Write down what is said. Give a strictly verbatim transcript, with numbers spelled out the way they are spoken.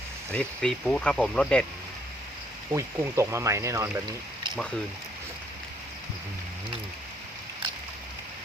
อันนี้ซีฟู้ดครับผมรสเด็ด อุ้ยกุ้งตกมาใหม่แน่นอนแบบนี้เมื่อคืน อื้อหือ